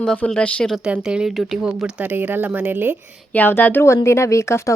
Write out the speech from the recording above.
ತುಂಬ full rush ಇರುತ್ತೆ ಅಂತೇಳಿ ಡ್ಯೂಟಿಗೆ ಹೋಗ್ಬಿಡ್ತಾರೆ, ಇರಲ್ಲ ಮನೇಲಿ. ಯಾವುದಾದ್ರೂ ಒಂದಿನ ವೀಕ್ ಆಫ್.